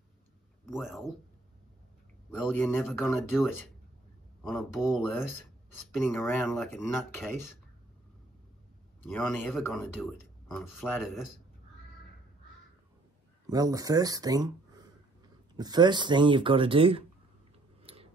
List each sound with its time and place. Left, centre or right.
0.7 s speech: centre
2.4 s speech: centre
9.1 s speech: centre
13.5 s speech: centre